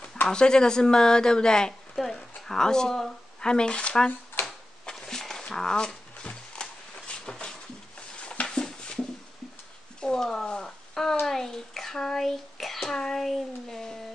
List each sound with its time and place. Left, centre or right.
0.3 s speech: centre
4.5 s a sound: centre
9.9 s a child's voice: centre